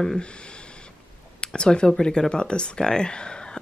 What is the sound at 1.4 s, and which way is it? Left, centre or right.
Speech, left.